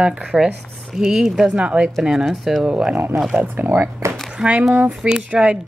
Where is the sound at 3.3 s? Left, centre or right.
Right.